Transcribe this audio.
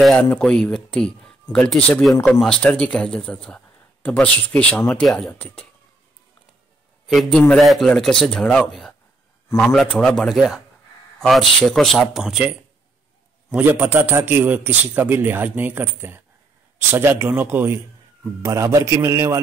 या अन्य कोई व्यक्ति गलती से भी उनको मास्टर जी कह देता था तो बस उसकी शामत ही आ जाती थी। एक दिन मेरा एक लड़के से झगड़ा हो गया, मामला थोड़ा बढ़ गया और शेखो साहब पहुंचे। मुझे पता था कि वे किसी का भी लिहाज नहीं करते हैं, सजा दोनों को ही बराबर की मिलने वाली।